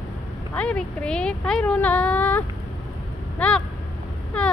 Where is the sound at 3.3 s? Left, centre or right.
Centre.